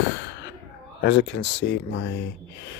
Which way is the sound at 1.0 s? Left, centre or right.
Left.